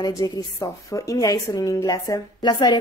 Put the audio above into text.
J. Kristoff, i miei sono in inglese. La serie